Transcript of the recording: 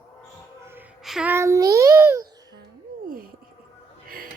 Hami.